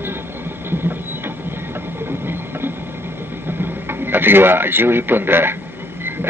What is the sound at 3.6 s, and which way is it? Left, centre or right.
A man's voice, right.